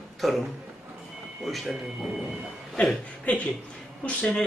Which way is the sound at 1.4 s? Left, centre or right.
Centre.